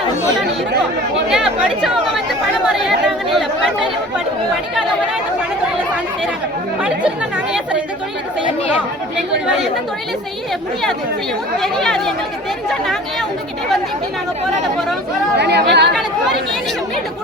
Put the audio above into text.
போலான்னு இருக்கோம். இங்க படிச்சவங்க வந்து பனை மரம் ஏறுறாங்கன்னு இல்ல, பட்டறிவு படிக்காதவங்க தான் இந்த பனை தொழிலை சார்ந்து செய்யறாங்க. படிச்சிருந்தா நாங்க ஏன் சார் இந்த தொழிலுக்கு செய்ய போறோம்? எங்களுக்கு வேற எந்த தொழிலும் செய்ய முடியாது, செய்யவும் தெரியாது. எங்களுக்கு தெரிஞ்சா நாங்க ஏன் உங்ககிட்ட வந்து இப்படி நாங்க போராட போறோம்? எங்களுக்கான கோரிக்கையை நீங்க மீட்டு.